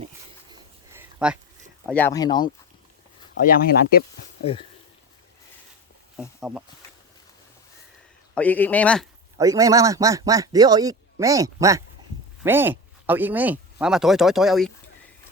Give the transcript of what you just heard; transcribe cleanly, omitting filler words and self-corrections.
ไป เอายามาให้น้อง เอายามาให้หลานเก็บ เออ เอามา เอาอีก อีกแม่มา เอาอีกแม่ มา มา มา มา เดี๋ยวเอาอีกแม่ มา แม่ เอาอีกแม่ มา มา ถอย ถอย ถอย เอาอีก